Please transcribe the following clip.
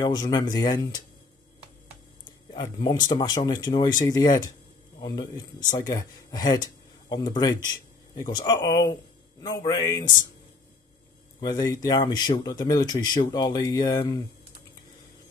I always remember the end. It had Monster Mash on it, you know, you see the head. It's like a head on the bridge. It goes, uh-oh, no brains. Where the army shoot, the military shoot all the